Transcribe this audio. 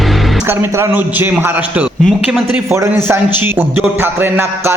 नमस्कार मित्रांनो, जय महाराष्ट्र. मुख्यमंत्री फडणवीसांची उद्धव ठाकरेंना काल.